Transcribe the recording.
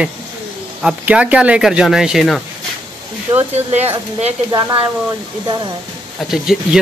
अब क्या क्या लेकर जाना है शेना? जो चीज़ लेके जाना है वो इधर है। अच्छा, ये।